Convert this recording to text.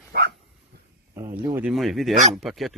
Ljudi moji, vidi, evo u paketu.